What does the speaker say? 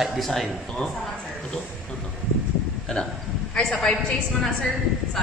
Design. Ito? Ito? Ito. Kana. Ay, sa 5 chase mo na, sir. Sa